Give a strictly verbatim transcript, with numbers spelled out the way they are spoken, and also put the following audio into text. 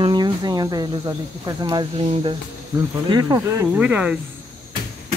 Um ninhozinho deles ali, que coisa mais linda. Que fofuras!